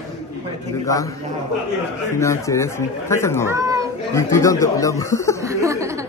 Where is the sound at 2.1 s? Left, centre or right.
Centre.